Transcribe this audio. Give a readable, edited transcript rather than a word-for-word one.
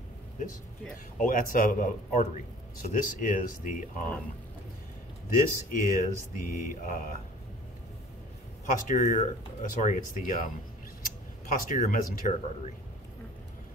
This? Yeah. Oh, that's a artery. So this is the posterior. Sorry, it's the posterior mesenteric artery.